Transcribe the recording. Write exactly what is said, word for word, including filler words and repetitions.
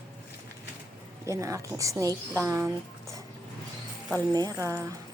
Yan ang aking snake plant. Palmera.